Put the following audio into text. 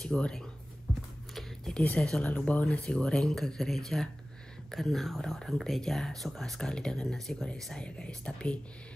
Nasi goreng. Jadi saya selalu bawa nasi goreng ke gereja karena orang-orang gereja suka sekali dengan nasi goreng saya, guys. Tapi